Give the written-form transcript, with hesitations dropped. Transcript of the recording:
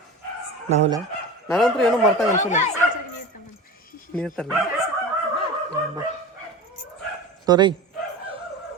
ನಾವಲ್ಲ, ನಾನಂತೂ ಏನೋ ಮರ್ತಂಗೆ ಅನ್ಸಿಲ್ಲ. ನೀರು ತರಲ್ಲ ತೋರೈ.